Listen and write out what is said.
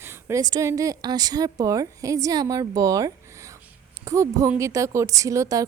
রেস্টুরেন্টে আসার পর এই যে আমার বর খুব ভঙ্গিতা করছিল, তার।